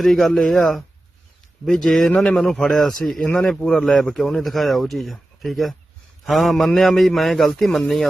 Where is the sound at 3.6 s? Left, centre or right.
Centre.